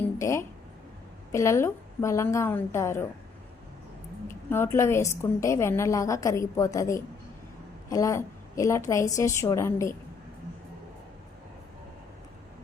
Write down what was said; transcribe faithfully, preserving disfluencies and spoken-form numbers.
తింటే పిల్లలు బలంగా ఉంటారు. నోట్లో వేసుకుంటే వెన్నలాగా కరిగిపోతుంది. ఇలా ఇలా ట్రై చేసి చూడండి.